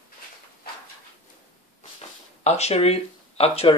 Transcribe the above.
Actual